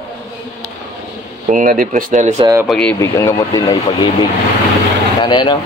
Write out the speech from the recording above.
Kung na-depress dahil sa pag-ibig, ang gamot din ay pag-ibig. Ano, ano?